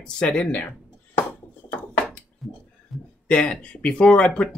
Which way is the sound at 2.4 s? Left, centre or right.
Centre.